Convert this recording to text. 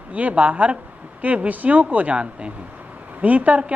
ये बाहर के विषयों को जानते हैं, भीतर क्या।